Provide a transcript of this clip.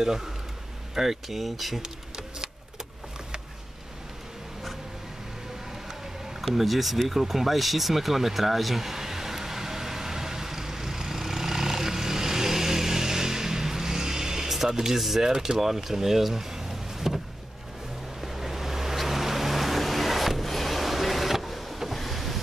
Ar quente. Como eu disse, veículo com baixíssima quilometragem. Estado de 0 km mesmo.